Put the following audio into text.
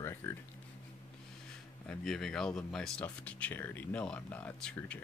Record. I'm giving all of my stuff to charity. No, I'm not. Screw charity.